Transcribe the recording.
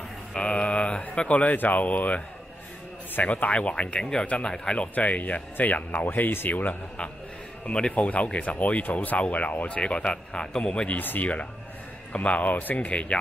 不過呢，就成個大環境就真係睇落真係人流稀少啦嚇。咁啊啲鋪頭其實可以早收㗎啦，我自己覺得嚇都冇乜意思㗎啦。咁啊，我星期日。